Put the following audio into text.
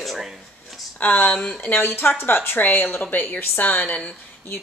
Training, yes. Now you talked about Trey a little bit, your son, and you